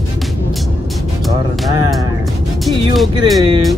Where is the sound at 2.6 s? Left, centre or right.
Centre.